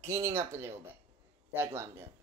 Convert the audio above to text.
Cleaning up a little bit. That's what I'm doing.